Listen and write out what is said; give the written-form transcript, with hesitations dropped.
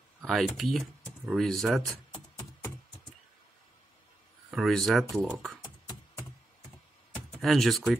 IP reset lock and just click.